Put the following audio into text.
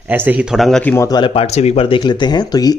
ऐसे ही थोडांगा की मौत वाले पार्ट से भी एक बार देख लेते हैं। तो ये